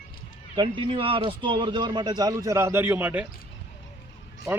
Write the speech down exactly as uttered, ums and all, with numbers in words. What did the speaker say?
Continue આ રસ્તો અવર જવર માટે ચાલુ છે રાહદારીઓ માટે. પણ.